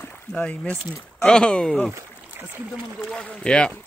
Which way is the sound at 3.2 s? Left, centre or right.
Centre.